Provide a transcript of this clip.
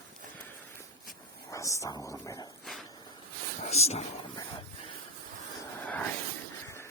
Aslan oğlum benim. Aslan oğlum benim. Ay.